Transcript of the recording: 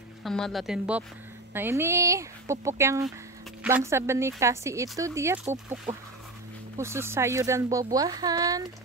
Sama Latin Bob. Nah, ini pupuk yang Bangsa Benih kasih itu dia pupuk khusus sayur dan buah-buahan.